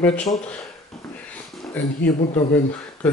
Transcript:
Gemetseld. En hier moet nog een